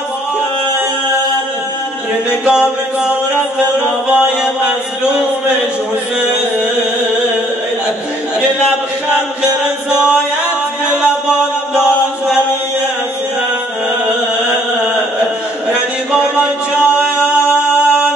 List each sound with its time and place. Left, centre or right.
2.4 s music: centre
9.1 s music: centre
16.1 s music: centre